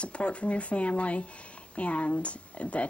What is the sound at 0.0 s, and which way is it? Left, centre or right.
Speech, left.